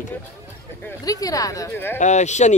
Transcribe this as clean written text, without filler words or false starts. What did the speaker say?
Drie keer raden. Shani.